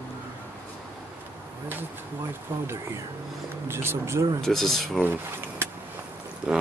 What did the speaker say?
Why is it white powder here? Just observing. This is for.